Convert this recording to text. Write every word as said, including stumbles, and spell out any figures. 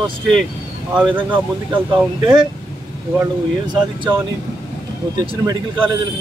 University ఆ విధంగా ముందుకెళ్తా ఉంటే వాళ్ళు ఏం సాధించావని నువ్వు తెచ్చిన మెడికల్ కాలేజీలకు.